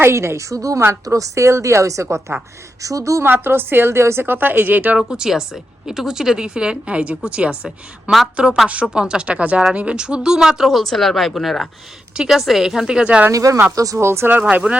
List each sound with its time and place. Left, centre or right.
0.0 s a woman's voice: right
2.8 s a woman's voice: right
3.2 s a woman's voice: right
4.9 s a woman's voice: centre
10.7 s speech: centre
12.1 s speech: centre
13.7 s speech: right
14.5 s a woman's voice: right